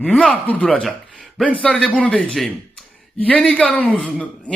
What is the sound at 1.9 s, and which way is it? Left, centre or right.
Speech, left.